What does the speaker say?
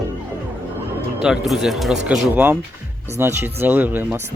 Так, друзі, розкажу вам. Значить, залили.